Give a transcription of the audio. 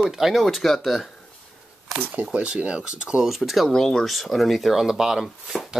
I know it's got the, you can't quite see it now because it's closed, but it's got rollers underneath there on the bottom.